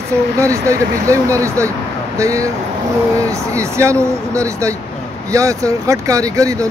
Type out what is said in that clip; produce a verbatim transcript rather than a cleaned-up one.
هنر زده، د بجلۍ هنر زده، د ایسیانو هنر زده، یا غټ کاریګری.